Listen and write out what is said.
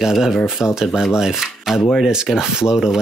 I've ever felt in my life. I'm worried it's gonna float away.